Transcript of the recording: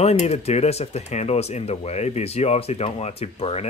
You only need to do this if the handle is in the way, because you obviously don't want to burn